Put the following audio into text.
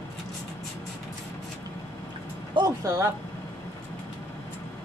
Oh, sarap.